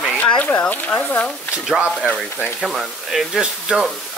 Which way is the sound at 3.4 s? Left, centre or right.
Centre.